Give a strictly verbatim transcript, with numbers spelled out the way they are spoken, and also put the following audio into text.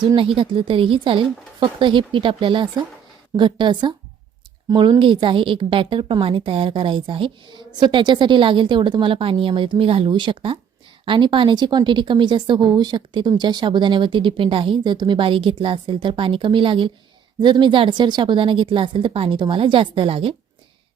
नाही घातलं तरीही चालेल. फक्त हे पीठ आपल्याला असं घट्ट असं मळून घ्यायचं आहे, एक बॅटरप्रमाणे तयार करायचं आहे. सो त्याच्यासाठी लागेल तेवढं तुम्हाला पाणी यामध्ये तुम्ही घालवू शकता आणि पाण्याची क्वांटिटी कमी जास्त होऊ शकते, तुमच्या साबुदाण्यावरती डिपेंड आहे. जर तुम्ही बारीक घेतला असेल तर पाणी कमी लागेल, जर तुम्ही जाडसर साबुदाणा घेतला असेल तर पाणी तुम्हाला जास्त लागेल.